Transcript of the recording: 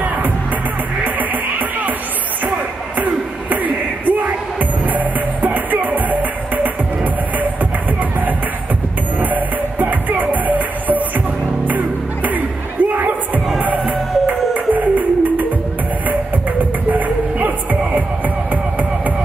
1, 2, 3, what? Let's go! Let's go! 1, 2, 3, what? Let's go! Let's go!